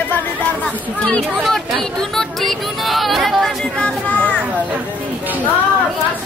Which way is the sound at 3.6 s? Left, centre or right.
Left.